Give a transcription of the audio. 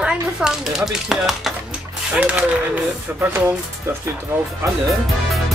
Eingefangen. Dann habe ich hier einmal eine Verpackung, da steht drauf alle.